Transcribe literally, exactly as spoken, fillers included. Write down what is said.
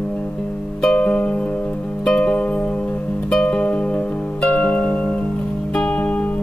(no speech)